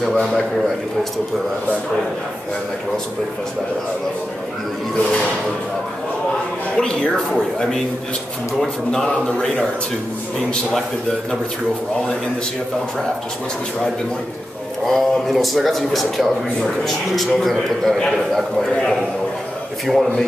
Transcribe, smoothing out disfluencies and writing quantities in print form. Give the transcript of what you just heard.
Linebacker, I can still play linebacker, and I can also play defensive back at a high level. You know, either way, I'm more than happy. What a year for you. I mean, just from going from not on the radar to being selected the number 3 overall in the CFL draft. Just what's this ride been like? You know, since I got to University of Calgary, you know, Coach Snow kind of put that idea in the back of my head that, you know, if you want to make